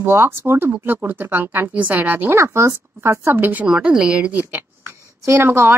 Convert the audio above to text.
Box போட்டு புக்கில் கொடுத்துருப்பாங்க, கன்ஃபியூஸ் ஆகிடாதீங்க. நான் ஃபர்ஸ்ட் சப்டிவிஷன் மட்டும் இதில் எழுதியிருக்கேன். ஸோ இது நமக்கு.